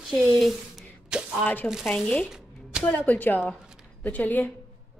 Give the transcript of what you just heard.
तो आज हम खाएंगे छोला कुलचा। तो चलिए।